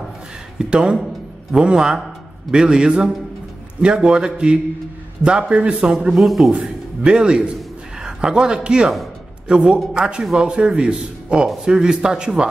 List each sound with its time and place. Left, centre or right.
0.6 s a man's voice: centre
6.1 s a man's voice: centre
7.0 s a man's voice: right